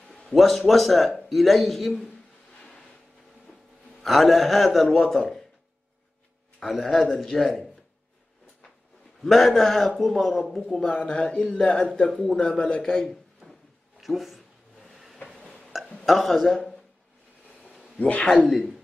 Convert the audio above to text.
وسوس إليهم على هذا الوتر، على هذا الجانب. ما نهاكما ربكما عنها إلا أن تكونا ملكين. شوف، أخذ يحلل.